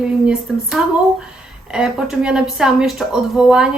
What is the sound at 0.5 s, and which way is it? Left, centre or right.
Speech, centre.